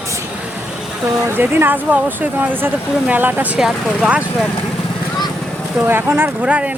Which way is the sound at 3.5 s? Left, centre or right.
Centre.